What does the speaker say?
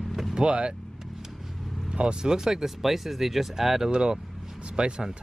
But, oh, so it looks like the spices, they just add a little spice on top.